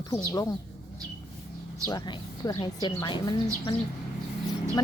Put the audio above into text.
ถุงลง เพื่อให้เส้นไหมมัน